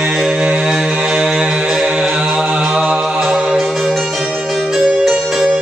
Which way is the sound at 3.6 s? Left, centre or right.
Centre.